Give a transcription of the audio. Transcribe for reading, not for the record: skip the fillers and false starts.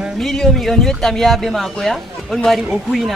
Mi yiɗi on yotta mi yaha be maako ya. On wari o huyna.